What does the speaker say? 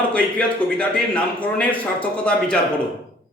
কৈফিয়ত কবিতাটির নামকরণের সার্থকতা বিচার করো।